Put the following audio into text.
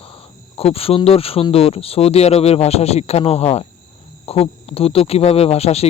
খুব সুন্দর সুন্দর সৌদি আরবের ভাষা শিখানো হয়। খুব দ্রুত কিভাবে ভাষা।